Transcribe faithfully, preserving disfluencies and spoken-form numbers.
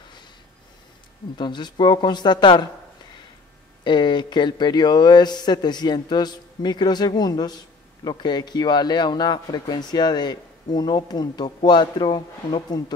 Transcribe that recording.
Entonces puedo constatar eh, que el periodo es setecientos microsegundos, lo que equivale a una frecuencia de uno punto cuatro, uno punto